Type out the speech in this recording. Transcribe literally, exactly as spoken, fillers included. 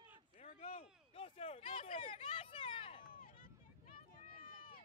Sarah, go! Go, Sarah! Go, Sarah! Go, Sarah!